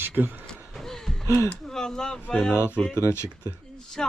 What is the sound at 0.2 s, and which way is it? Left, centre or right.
Speech, right.